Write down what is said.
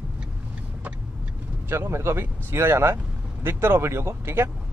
चलो मेरे को अभी सीधा जाना है, देखते रहो वीडियो को, ठीक है।